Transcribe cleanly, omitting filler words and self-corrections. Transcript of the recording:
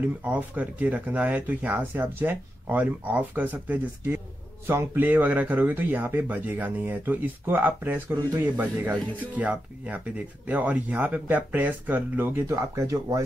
Of करके रखना है तो यहाँ से आप जो है वॉल्यूम ऑफ कर सकते हैं, जिसकी सॉन्ग प्ले वगैरह करोगे तो यहाँ पे बजेगा नहीं है। तो इसको आप प्रेस करोगे तो ये बजेगा, जिसकी आप यहाँ पे देख सकते हैं। और यहाँ पे आप प्रेस कर लोगे तो आपका जो वॉइस